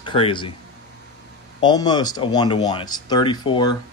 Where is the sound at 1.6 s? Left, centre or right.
Centre.